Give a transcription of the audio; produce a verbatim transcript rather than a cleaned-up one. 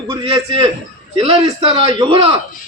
గురి చేసి చిల్లరిస్తారా ఎవరా?